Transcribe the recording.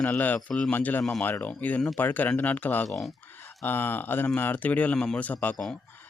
நல்லா ஃபுல் மஞ்சள் நிறமாக மாறிடும். இது இன்னும் பழுக்க 2 நாட்கள் ஆகும். அதை நம்ம அடுத்த வீடியோவில் நம்ம முழுசாக பார்ப்போம்.